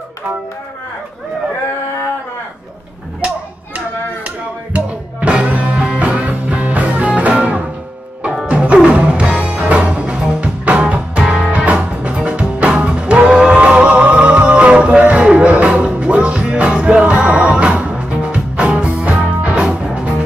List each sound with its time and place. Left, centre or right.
4.7 s music: right